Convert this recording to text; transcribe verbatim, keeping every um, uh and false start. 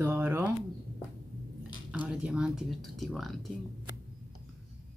D'oro, oro e diamanti per tutti quanti.